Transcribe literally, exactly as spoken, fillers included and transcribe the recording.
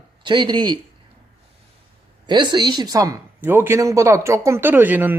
저희들이 에스 이십삼 요 기능보다 조금 떨어지는.